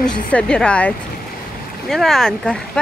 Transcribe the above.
Уже собирает. Миланка,